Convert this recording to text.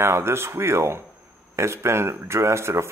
Now this wheel, it's been dressed at a